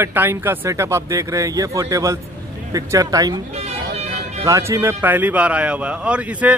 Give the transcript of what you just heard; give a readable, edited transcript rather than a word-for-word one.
Time का setup आप देख रहे हैं, ये portable picture time Ranchi में पहली बार आया हुआ है और इसे।